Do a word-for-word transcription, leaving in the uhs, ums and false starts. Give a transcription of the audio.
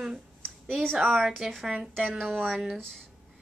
These are different than the ones.